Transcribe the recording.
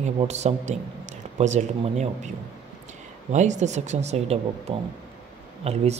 About something that puzzled many of you. Why is the suction side of a pump always